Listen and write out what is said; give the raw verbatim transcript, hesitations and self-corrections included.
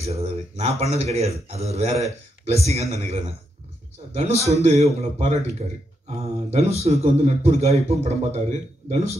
Sir. அது நான் பண்ணது கிடையாது, அது ஒரு வேற பிளெஸ்ஸிங்கன்னு நினைக்கிறேன் நான். சார், தனுஷ் வந்து உங்களை பாராட்டியிருக்காரு. ஆஹ் தனுஷுக்கு வந்து நட்பு இருக்கா? எப்பவும் படம் பார்த்தாரு தனுஷ்.